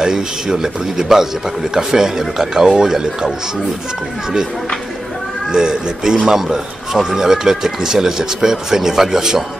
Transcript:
A eu sur les produits de base, il n'y a pas que le café, hein, il y a le cacao, il y a le caoutchouc, il y a tout ce que vous voulez. Les pays membres sont venus avec leurs techniciens, leurs experts pour faire une évaluation.